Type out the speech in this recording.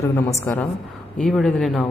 ನಮಸ್ಕಾರ. ಈ ವಿಡಿಯೋದಲ್ಲಿ ನಾವು.